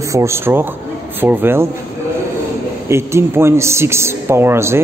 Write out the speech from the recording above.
Four stroke, four valve, 18.6 power ase.